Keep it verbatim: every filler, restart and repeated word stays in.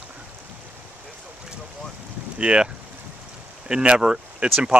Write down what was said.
This will be the one. Yeah. It never, it's impossible.